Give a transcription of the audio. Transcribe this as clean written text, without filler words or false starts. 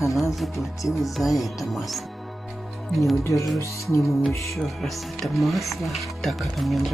Она заплатила за это масло. Не удержусь, сниму еще раз это масло. Так оно мне нравится.